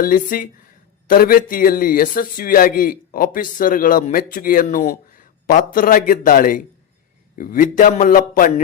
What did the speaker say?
ಸಲ್ಲಿಸಿ ತರಬೇತಿಯಲ್ಲಿ ಯಶಸ್ವಿಯಾಗಿ ಆಫೀಸರ್ಗಳ ಮೆಚ್ಚುಗೆಯನ್ನು ಪಾತ್ರರಾಗಿದ್ದಾಳೆ. ವಿದ್ಯಾಮಲ್ಲಪ್ಪ.